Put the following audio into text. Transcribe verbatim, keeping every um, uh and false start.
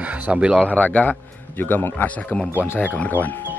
Sambil olahraga juga mengasah kemampuan saya kawan-kawan.